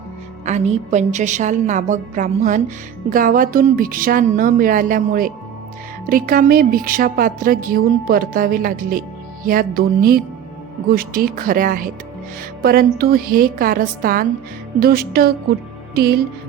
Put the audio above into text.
आणि पंचशाल नामक ब्राह्मण गावातून भिक्षा न मिळाल्यामुळे रिकामे भिक्षापात्र घेऊन परतावे लागले. या दोन्ही गोष्टी खऱ्या आहेत. परंतु हे कारस्थान दुष्ट कुटील.